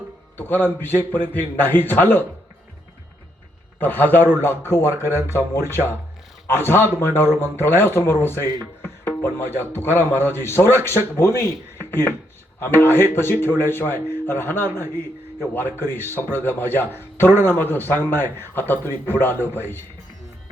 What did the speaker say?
तुकाराम बीजेपर्यंत हे नाही झालं तर हजारो लाखो वारकऱ्यांचा मोर्चा आझाद मैदानावर मंत्रालयासमोर बसेल. पण माझ्या तुकाराम महाराजाची संरक्षक भूमी ही आम्ही आहे तशी ठेवल्याशिवाय राहणार नाही. हे वारकरी संप्रदाय माझ्या तरुणांना माझं सांगणं आहे. आता तुम्ही पुढं आलं पाहिजे.